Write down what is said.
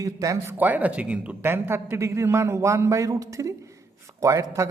Tan square আছে কিন্তু, tan 30 ডিগ্রির মান 1/√3, স্কোয়ার থাকা।